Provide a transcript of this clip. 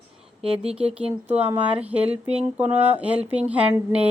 এদিকে কিন্তু আমার কোনো হেল্পিং হ্যান্ড নেই।